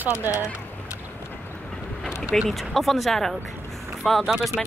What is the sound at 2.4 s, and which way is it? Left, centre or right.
Speech, centre.